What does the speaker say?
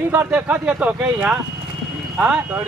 बार देखा दिया तो के यहाँ। हाँ।